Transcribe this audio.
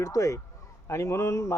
फिरतोय आणि म्हणून.